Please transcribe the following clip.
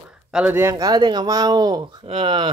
Kalau dia yang kalah dia nggak mau.